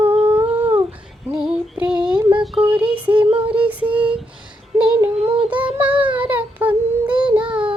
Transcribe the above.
నీ ప్రేమ కురిసి మురిసి నేను ముదమార పొందినా.